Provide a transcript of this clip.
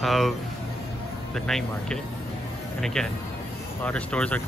Of the night market. And again, a lot of stores are